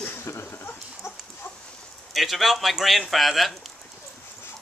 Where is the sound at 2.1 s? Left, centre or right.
Centre.